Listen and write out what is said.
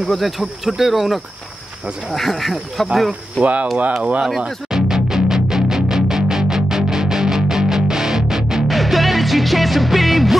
को चाहिँ छुट्टै रौनक थप्थ्यो। वाह वाह वाह वाह। Then it's your chance to be.